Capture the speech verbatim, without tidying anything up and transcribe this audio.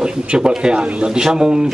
C'è qualche anno, diciamo un.